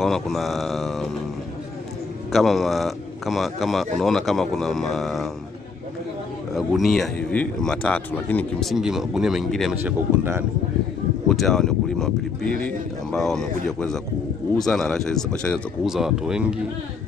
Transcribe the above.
Unaona kuna kama unaona kama kuna magunia hivi matatu, lakini kimsingi magunia mengine yameshawekwa huko ndani. Wote hawa ni wakulima wa pilipili ambao wamekuja kuweza kuuza na washaweza kuuza watu wengi.